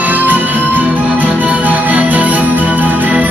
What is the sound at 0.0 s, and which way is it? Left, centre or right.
Music, right.